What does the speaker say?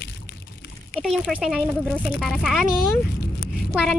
Ito yung first time namin mag-grocery para sa aming quarantine.